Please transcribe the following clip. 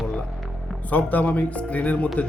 মোল্লা। সব দাম আমি স্ক্রিনের মধ্যে।